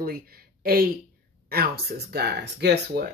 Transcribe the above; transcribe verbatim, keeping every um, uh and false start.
Eight ounces, guys. Guess what?